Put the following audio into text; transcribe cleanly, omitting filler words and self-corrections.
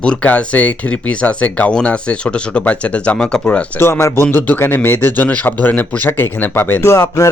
বুরকা আছে, three piece আছে, gown আছে, ছোট ছোট বাচ্চাদের জামা কাপড় আছে। তো আমার বন্ধুর দোকানে মেয়েদের জন্য সব ধরনের পোশাক এখানে পাবেন। তো আপনারা।